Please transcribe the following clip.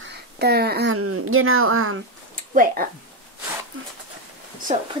The, wait, so put